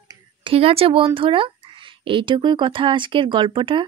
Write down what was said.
ঠিক আছে বন্ধুরা, এইটুকুই কথা আজকের গল্পটা।